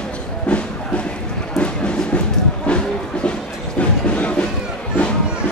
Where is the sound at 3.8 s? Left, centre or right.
Left.